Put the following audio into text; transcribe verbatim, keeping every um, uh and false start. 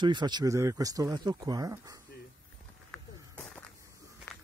Vi faccio vedere questo lato qua.